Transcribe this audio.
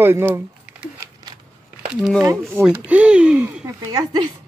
Ay, no. No, uy. Me pegaste.